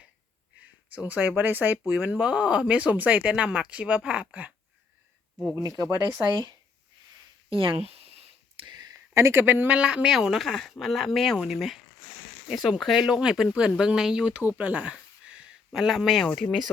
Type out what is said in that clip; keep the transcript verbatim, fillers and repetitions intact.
สงสัยบ่ได้ใส่ปุ๋ยมันบ่แม่สมใส่แต่น้ำหมักชีวภาพค่ะ ปลูกนี่ก็บ่ได้ใส่อหย่าง อันนี้ก็เป็นมะละแมวเนาะค่ะมะละแมวนี่ไหม แม่สมเคยลงให้เพื่อนๆเบิ่งใน YouTube แล้วล่ะ มะละแมวที่แม่สม